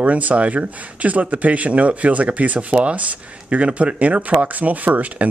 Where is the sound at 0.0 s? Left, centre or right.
Right.